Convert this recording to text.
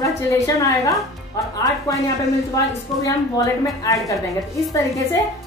Congratulation आएगा और 8 coin यहाँ पे मिल चुका है, इसको भी हम वॉलेट में ऐड कर देंगे। तो इस तरीके से।